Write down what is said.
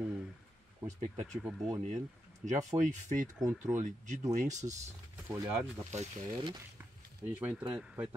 Com expectativa boa nele. Já foi feito controle de doenças foliares na parte aérea. A gente vai estar